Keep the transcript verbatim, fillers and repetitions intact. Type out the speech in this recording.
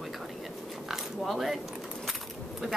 Boycotting it. Uh, wallet.